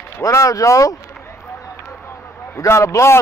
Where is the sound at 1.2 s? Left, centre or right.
Left.